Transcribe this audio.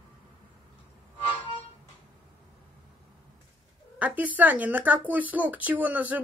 Описание, на какой слог чего нажимать.